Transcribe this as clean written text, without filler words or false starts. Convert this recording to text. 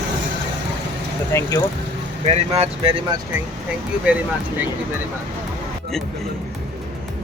তো thank you. Very much, very much. Thank you very much, thank you very much.